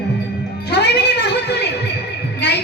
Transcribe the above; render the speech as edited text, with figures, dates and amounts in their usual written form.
সবাই মিলে বাহু তুলে গাই।